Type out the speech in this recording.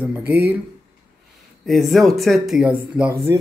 זה מגעיל. זה הוצאתי, אז להחזיר.